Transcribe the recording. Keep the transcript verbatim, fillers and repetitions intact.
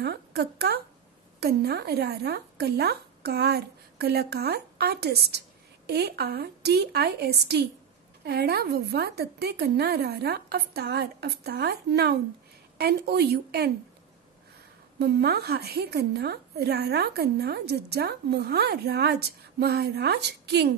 कक्का कन्ना रारा कलाकार, कलाकार artist, A R T I S T. ऐड़ा वव्वा तत्ते कन्ना रारा अवतार, अवतार noun, N O U N. मम्मा हाहे कन्ना रारा कन्ना जज्जा महाराज, महाराज किंग।